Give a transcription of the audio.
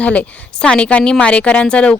झाले. स्थानिकांनी मारेकऱ्यांचा लवकर.